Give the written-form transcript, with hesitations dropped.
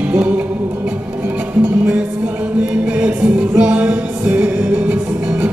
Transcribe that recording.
Mezcaltepec sus raíces.